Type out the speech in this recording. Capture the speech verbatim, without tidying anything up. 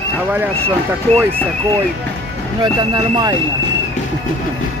Говорят, что он такой, сякой. Но это нормально.